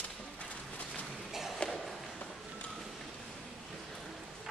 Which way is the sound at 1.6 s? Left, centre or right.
Left.